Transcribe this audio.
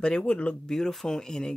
But it would look beautiful in a